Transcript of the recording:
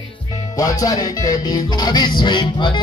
Wata de kɛmi go be swim.